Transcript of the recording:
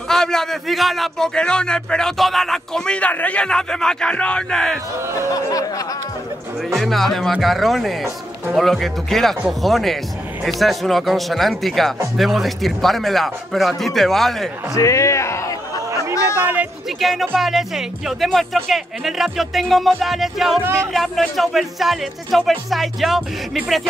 Habla de cigalas, boquerones, pero todas las comidas rellenas de macarrones. Rellena de macarrones, o lo que tú quieras, cojones. Esa es una consonántica, debo de estirpármela, pero a ti te vale. Sí. A mí me vale, tú sí que no vales. Yo demuestro que en el rap yo tengo modales, yo. Mi rap no es oversize, es oversize, yo. Mi precio